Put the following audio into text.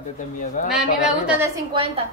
Desde mi edad. A mí me gusta de 50.